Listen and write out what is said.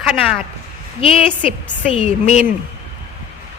ขนาด 24 มิล